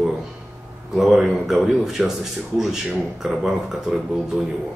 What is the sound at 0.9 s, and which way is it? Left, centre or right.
Speech, centre.